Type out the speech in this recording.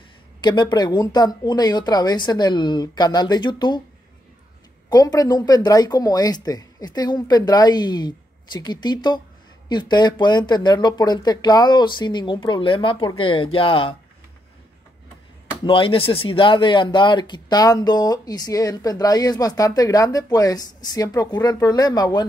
Que me preguntan una y otra vez en el canal de YouTube. Compren un pendrive como este. Este es un pendrive chiquitito y ustedes pueden tenerlo por el teclado sin ningún problema porque ya no hay necesidad de andar quitando. Y si el pendrive es bastante grande, pues siempre ocurre el problema. Bueno,